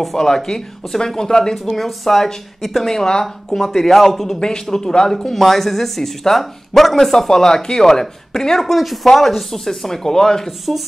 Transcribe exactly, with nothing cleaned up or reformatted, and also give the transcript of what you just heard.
Falar aqui, você vai encontrar dentro do meu site e também lá com material, tudo bem estruturado e com mais exercícios, tá? Bora começar a falar aqui, olha. Primeiro, quando a gente fala de sucessão ecológica, sucessão